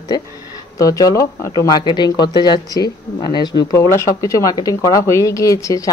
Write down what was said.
তো চলো একটু মার্কেটিং করতে যাচ্ছি, মানে দুপুরবেলা সব কিছু মার্কেটিং করা হয়েই গিয়েছে।